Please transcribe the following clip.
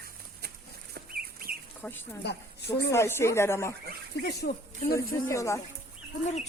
Kaç tane? Bak, Çok şeyler ama. Bir de şu. Bunları Sözleniyorlar. Bunları.